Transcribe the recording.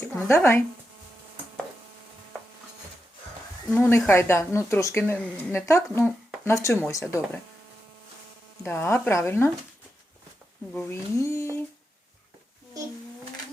Ну, давай. Ну, нехай, да. Ну, трошки не так, ну, навчимося, добре. Да, правильно. Green.